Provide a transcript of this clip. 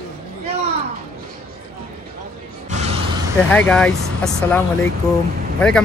Hey, hi guys, Assalamu alaikum. Welcome.